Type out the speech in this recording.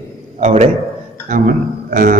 അവിടെ നമ്മൾ.